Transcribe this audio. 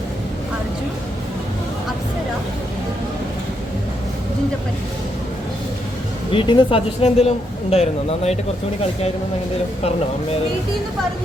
അർജുൻ, അപ്സര, ജിന്റപ്പൻ. വീട്ടിൽ നിന്ന് സജഷൻ എന്തെങ്കിലും ഉണ്ടായിരുന്നോ? നന്നായിട്ട് കുറച്ചുകൂടി കളിക്കായിരുന്നു എന്ന് എന്തെങ്കിലും പറഞ്ഞോ അമ്മ? വീട്ടിൽ നിന്ന് പറഞ്ഞു.